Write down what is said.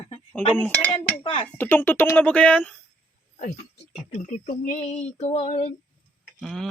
Hanggang Panis na yan bukas. Tutong-tutong na ba kayan? Ay, tutong-tutong eh, kawalan.